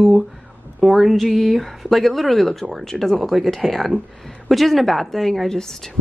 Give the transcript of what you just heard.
Orangey. Like, it literally looks orange. It doesn't look like a tan, which isn't a bad thing. I just